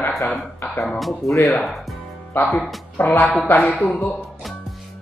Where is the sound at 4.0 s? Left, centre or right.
Left.